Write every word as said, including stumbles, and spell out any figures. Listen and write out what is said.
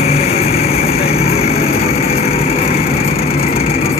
(no speech)